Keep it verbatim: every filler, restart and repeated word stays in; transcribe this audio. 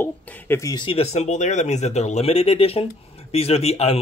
If you see the symbol there, that means that they're limited edition. These are the